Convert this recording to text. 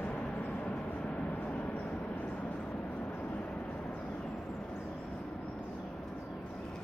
(no speech)